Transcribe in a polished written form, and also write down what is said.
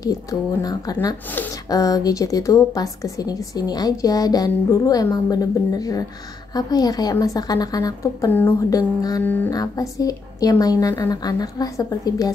Gitu. Nah, karena gadget itu pas kesini-kesini aja, dan dulu emang bener-bener apa ya, kayak masa kanak-kanak tuh penuh dengan apa sih ya, mainan anak-anak lah seperti biasa.